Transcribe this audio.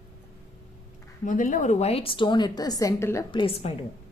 முதல்ல ஒரு white stone எடுத்து சென்டரில் ப்ளேஸ் பண்ணிவிடுவோம்.